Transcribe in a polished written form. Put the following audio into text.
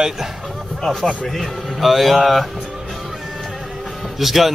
Oh fuck, we're here. I just got.